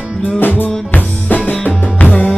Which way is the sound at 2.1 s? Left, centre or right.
Left.